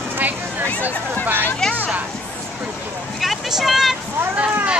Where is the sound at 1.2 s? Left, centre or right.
Right.